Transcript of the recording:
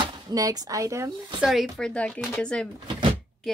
Next item. Sorry for ducking because I'm